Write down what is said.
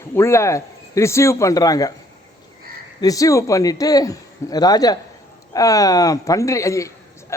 உள்ளே ரிசீவ் பண்ணுறாங்க. ரிசீவ் பண்ணிவிட்டு ராஜா பன்றி.